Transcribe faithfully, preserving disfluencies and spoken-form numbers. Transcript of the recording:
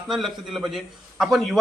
शासनाने लक्ष दिलं पाहिजे. आपण युवा.